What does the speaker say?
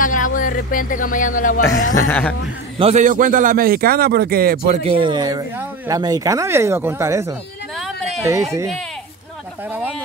La grabo de repente, como ya no la voy a grabar. No se dio cuenta la mexicana porque la mexicana había ido a contar eso. No, hombre. Sí, sí.